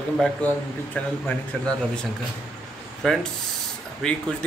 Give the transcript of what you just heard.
Welcome back to our YouTube channel mining Sardar Ravishankar. Friends, अभी कुछ